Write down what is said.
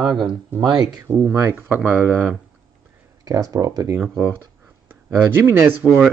Mike, Mike, frag mal Casper, ob er die noch braucht. Jimenez for